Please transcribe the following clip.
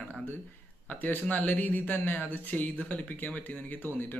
അത് അത്യാവശ്യം നല്ല രീതിയിൽ തന്നെ അത് ചെയ്ത് ഫലിപ്പിക്കാൻ പറ്റിയെന്ന് എനിക്ക് തോന്നിയിട്ടുണ്ട്.